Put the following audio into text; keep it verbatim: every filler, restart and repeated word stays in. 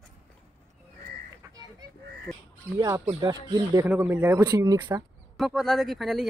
तो ये आपको डस्टबिन देखने को मिल जाएगा कुछ यूनिक सा। आपको बता दें कि फाइनली।